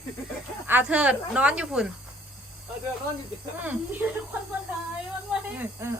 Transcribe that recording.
อาเทิดนอนอยู่พุ่น เออเดินนอนอยู่ มีคนมาถ่ายมันไหม เออเออ